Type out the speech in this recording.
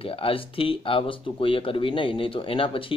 કે આજથી આ વસ્તુ કોઈએ કરવી નહીં, નહીં તો એના પછી.